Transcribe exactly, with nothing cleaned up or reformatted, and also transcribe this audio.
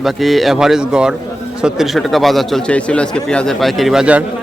বাকি এভারেজ গড় ছত্রিশশো টাকা বাজার চলছে। এই ছিল আজকে পেঁয়াজের পাইকারি বাজার।